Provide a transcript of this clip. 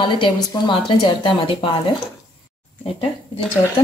4 table spoon മാത്രം ചേർത്താൽ മതി പാല്. എന്നിട്ട് ഇത് ചേർത്ത്.